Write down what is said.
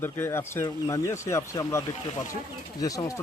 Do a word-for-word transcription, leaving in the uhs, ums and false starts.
অ্যাপসে নামিয়ে সেই অ্যাপসে আমরা দেখতে পাচ্ছি যে সমস্ত।